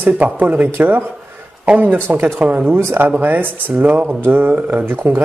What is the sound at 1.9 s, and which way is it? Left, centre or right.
Speech, right.